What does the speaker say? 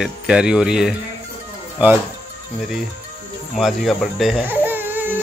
तैयारी हो रही है। आज मेरी माँ जी का बर्थडे है।